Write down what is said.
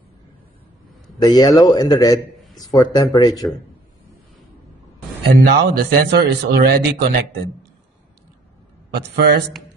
The yellow and the red is for temperature. And now the sensor is already connected. But first,